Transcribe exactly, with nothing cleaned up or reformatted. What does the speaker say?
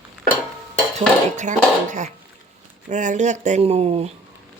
ทวนอีกครั้งหนึ่งค่ะ เวลาเลือกแตงโม